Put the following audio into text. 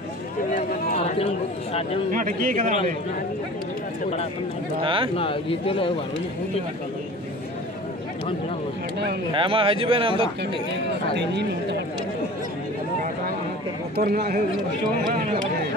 ᱦᱮᱸ? ᱦᱮᱸ, ᱢᱟ ᱦᱤᱡᱩᱜ ᱵᱮᱱ ᱟᱢ ᱫᱚ।